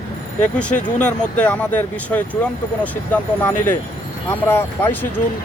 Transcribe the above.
21শে জুনের মধ্যে আমাদের বিষয়ে চূড়ান্ত কোনো সিদ্ধান্ত না নিলে আমরা 22শে জুন।